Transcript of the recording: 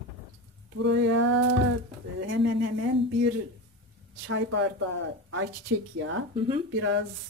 Buraya hemen hemen bir çay bardağı ayçiçek yağı, biraz.